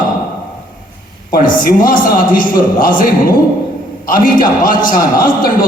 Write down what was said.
पण सिंहासनाधीश्वर राजे म्हणून आम्ही त्या बादशहांनाच दंडवत.